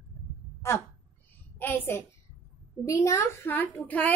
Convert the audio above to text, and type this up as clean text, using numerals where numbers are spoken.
Up, ऐसे बिना हाथ उठाए।